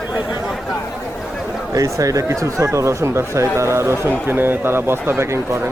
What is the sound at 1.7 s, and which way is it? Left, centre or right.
Speech, right.